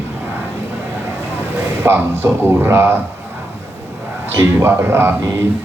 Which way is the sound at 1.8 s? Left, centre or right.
Right.